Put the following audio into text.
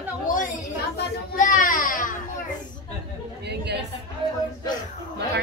What is that? Yun guys.